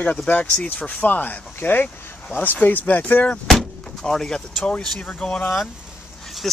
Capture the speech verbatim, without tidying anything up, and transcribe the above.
I got the back seats for five, okay? A lot of space back there. Already got the tow receiver going on. This